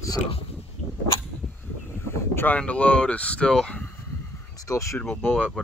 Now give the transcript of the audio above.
So trying to load is still shootable bullet, but.